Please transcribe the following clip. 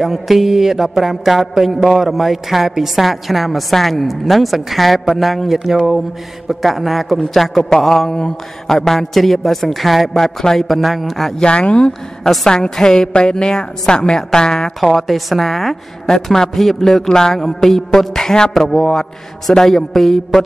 អង្គា15កើតពេញបរមីខែពិសាខឆ្នាំម្សាញ់ និងសង្ខេបប៉ុណ្ណឹងញាតិញោមបកណាគុំចាស់ក៏ព្រះអង្គឲ្យបានជ្រាបដោយសង្ខេបបែបខ្លីប៉ុណ្ណឹង។ អយ៉ាងសង្ខេបេនៈសមតាធម៌ទេសនាដែលអាត្មាភាពលើកឡើងអំពីពុទ្ធប្រវត្តិ ស្ដីអំពីពុទ្ធ។